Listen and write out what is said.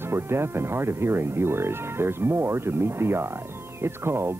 For deaf and hard of hearing viewers, there's more to meet the eye. It's called